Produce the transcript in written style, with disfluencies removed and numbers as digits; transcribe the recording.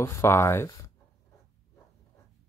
5.